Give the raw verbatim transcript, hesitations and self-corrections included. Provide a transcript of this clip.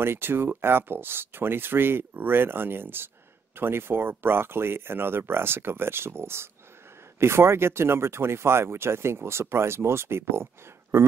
twenty-two, apples. twenty-three, red onions. twenty-four, broccoli and other brassica vegetables. Before I get to number twenty-five, which I think will surprise most people, remember